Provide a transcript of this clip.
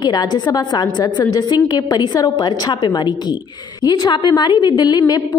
के राज्यसभा सांसद संजय सिंह के परिसरों पर छापेमारी की। ये छापेमारी भी दिल्ली में।